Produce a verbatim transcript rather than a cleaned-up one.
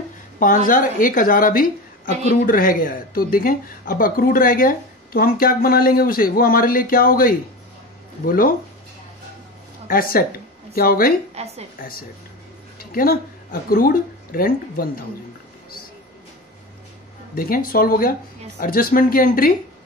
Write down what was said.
पांच हजार, एक हजार अभी अक्रूड रह गया है। तो देखें, अब अक्रूड रह गया है तो हम क्या बना लेंगे उसे? वो हमारे लिए क्या हो गई? बोलो, एसेट। क्या हो गई? एसेट। एसेट, ठीक है ना? Accrued rent one thousand rupees। देखें, सॉल्व हो गया। एडजस्टमेंट की एंट्री।